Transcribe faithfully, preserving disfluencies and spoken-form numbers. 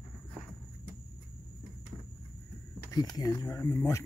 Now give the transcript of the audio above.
Pecans, I mean, marshmallows.